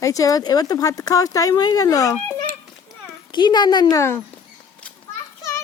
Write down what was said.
এই এবার তো ভাত খাওয়ার টাইম হয়ে গেল। কি না না না।